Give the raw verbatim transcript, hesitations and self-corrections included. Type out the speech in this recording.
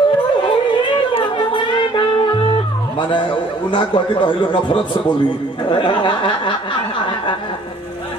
माने उना कहती तो हिलो नफरत से बोली।